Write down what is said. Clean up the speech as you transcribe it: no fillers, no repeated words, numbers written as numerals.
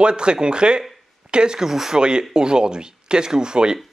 Pour être très concret, qu'est-ce que vous feriez aujourd'hui? Qu'est-ce que vous feriez